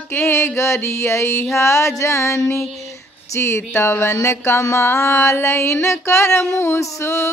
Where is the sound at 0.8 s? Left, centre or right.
Left.